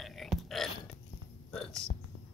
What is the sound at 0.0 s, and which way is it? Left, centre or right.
Burping, centre.